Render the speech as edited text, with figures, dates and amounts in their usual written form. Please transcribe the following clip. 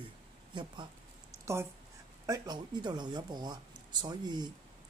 100，代呢度漏咗一步啊，所以。